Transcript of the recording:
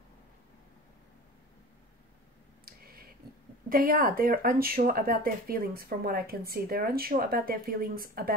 They're unsure about their feelings from what I can see. They're unsure about their feelings about